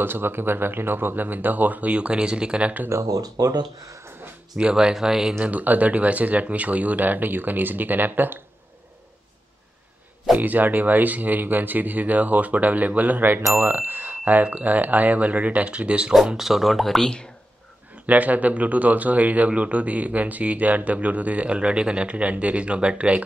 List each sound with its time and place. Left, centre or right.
0.0 s speech: right; by 2.7 s centre
2.9 s speech: right
3.8 s a sound: right
4.6 s speech: centre
5.4 s speech: right
10.3 s speech: right
13.4 s speech: right
13.7 s speech: right
16.3 s speech: centre
18.0 s speech: right